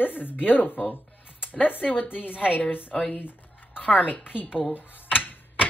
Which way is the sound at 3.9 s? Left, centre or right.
Left.